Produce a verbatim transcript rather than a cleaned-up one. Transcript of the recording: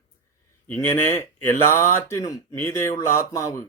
ഇങ്ങനെ എല്ലാറ്റിനും മീതെയുള്ള ആത്മാവ്.